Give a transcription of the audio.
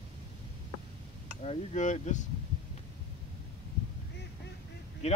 All right, you're good. Just get